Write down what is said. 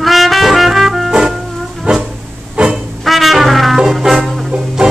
(no speech)